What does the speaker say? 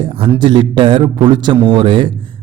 5 litre புளிச்ச மோர்.